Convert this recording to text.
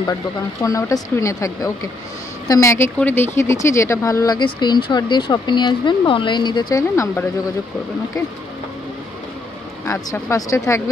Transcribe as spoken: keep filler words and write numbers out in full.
দোকান ফোন নাম্বারটা স্ক্রিনে থাকবে। ওকে, তো আমি এক এক করে দেখিয়ে দিচ্ছি, যেটা ভালো লাগে স্ক্রিনশট দিয়ে শপে নিয়ে আসবেন বা অনলাইন নিতে চাইলে নাম্বারে যোগাযোগ করবেন। ওকে, আচ্ছা, ফার্স্টে থাকবে।